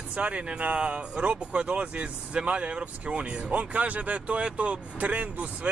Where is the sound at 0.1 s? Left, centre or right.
Right.